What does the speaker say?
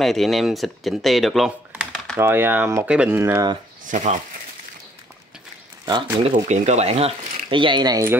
Này thì anh em xịt chỉnh tia được luôn. Rồi một cái bình xà phòng. Đó, những cái phụ kiện cơ bản ha. Cái dây này vô.